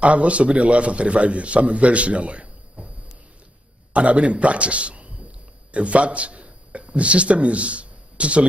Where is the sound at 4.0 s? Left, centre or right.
Right.